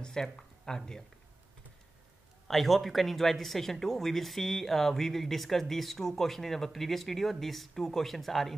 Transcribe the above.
Concept are there. I hope you can enjoy this session too. We will see, we will discuss these two questions in our previous video. These two questions are in